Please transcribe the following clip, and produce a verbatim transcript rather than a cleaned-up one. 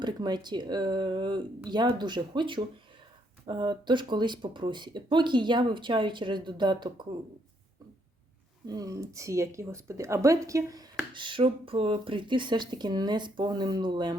Прикметі. Е, я дуже хочу, е, тож колись попрусь. Поки я вивчаю через додаток ці, які, господи, абетки, щоб прийти все ж таки не з повним нулем.